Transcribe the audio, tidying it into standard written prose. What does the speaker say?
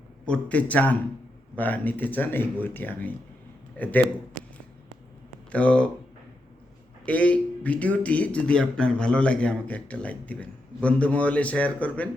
পড়তে চান বা নিতে চান, এই বইটি আমি দেব। তো এই ভিডিওটি যদি আপনার ভালো লাগে আমাকে একটা লাইক দিবেন, বন্ধু মহলে শেয়ার করবেন।